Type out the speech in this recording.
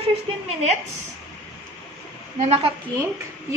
15 minutes na nakakink,